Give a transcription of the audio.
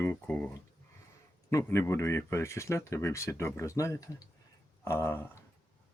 У кого. Ну, не буду їх перечисляти, ви всі добре знаєте. А